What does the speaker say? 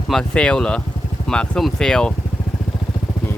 หมากเซลเหรอหมากส้มเซล นี่